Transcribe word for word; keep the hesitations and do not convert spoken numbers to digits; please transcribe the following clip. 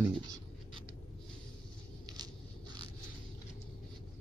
News.